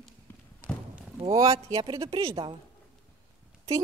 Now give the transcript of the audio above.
Вот, я предупреждала. Ты.